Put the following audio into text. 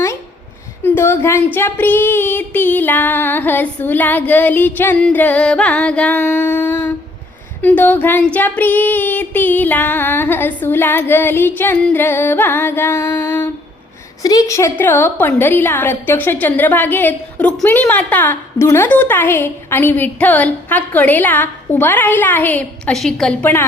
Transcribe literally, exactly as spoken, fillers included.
दोघांच्या प्रीतीला हसू लागली चंद्रभागा, दोघांच्या प्रीतीला हसू लागली चंद्रभागा. श्री क्षेत्र पंढरीला प्रत्यक्ष चंद्रभागेत रुक्मिणी माता धुणं धुत आहे आणि विठ्ठल हा कडेला उभा राहिला आहे अशी कल्पना.